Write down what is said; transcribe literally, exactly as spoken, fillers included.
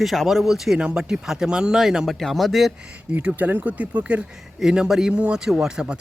আবারও বলছি, এই নাম্বারটি ফাতেমার না, এই নাম্বারটি আমাদের ইউটিউব চ্যানেল কর্তৃপক্ষের। এই নাম্বার ইমো আছে, হোয়াটসঅ্যাপ আছে।